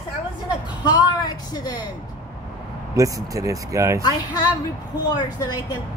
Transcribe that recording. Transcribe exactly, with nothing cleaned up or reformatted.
I was in a car accident. Listen to this, guys. I have reports that I can.